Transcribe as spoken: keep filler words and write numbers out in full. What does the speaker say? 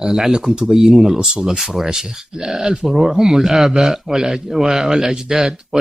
لعلكم تبينون الأصول والفروع يا شيخ. الفروع هم الآباء والأجداد.